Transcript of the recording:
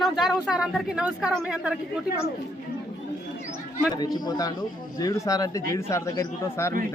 జారం sir అందరికీ నమస్కారం. మీ అందరికీ కుటుంబంకి. రెచ్చిపోతాడు. జేడు సార్ అంటే జేడు సార్ దగ్గరికి ఉంటాం సార్. మీకు.